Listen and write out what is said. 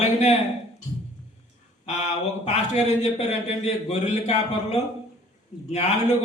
అలాగనే ఒక పాస్టర్ గారు ఏం చెప్పారంటే అండి, గొర్రెల కాపర్లు జ్ఞానులు.